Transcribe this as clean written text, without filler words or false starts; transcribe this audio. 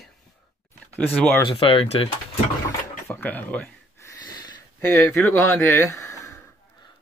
This is what I was referring to. Fuck that out of the way. Here, if you look behind here,